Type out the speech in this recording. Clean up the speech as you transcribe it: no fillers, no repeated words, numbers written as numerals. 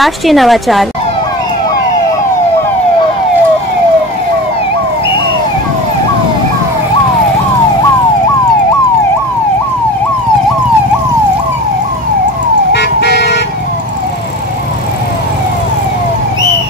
राष्ट्रीय नवाचार।